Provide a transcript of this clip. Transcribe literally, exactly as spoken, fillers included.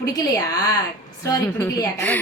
பிடிக்கலையா? ஸ்டோரி பிடிக்கலையா? கதை?